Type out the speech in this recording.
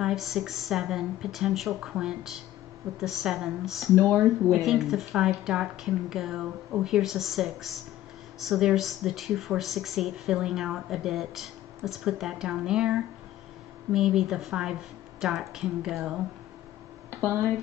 5, 6, 7, potential quint with the sevens. North wind. I think the 5 dot can go. Oh, here's a 6. So there's the 2, 4, 6, 8 filling out a bit. Let's put that down there. Maybe the 5 dot can go. 5.